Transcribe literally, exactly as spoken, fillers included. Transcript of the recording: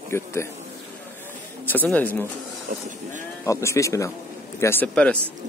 Ketdi. Necha so'm dedingizmi? oltmish besh. oltmish besh million. Kelishib berasiz.